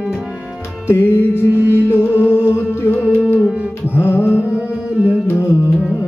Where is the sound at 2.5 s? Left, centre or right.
Left.